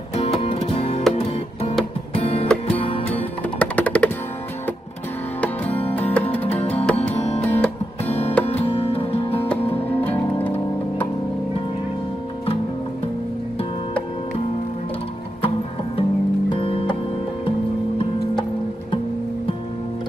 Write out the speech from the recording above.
(no speech)